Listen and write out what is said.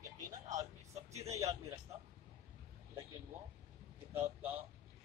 यकीनन आदमी सब चीज़ें याद नहीं रखता, लेकिन वो किताब का।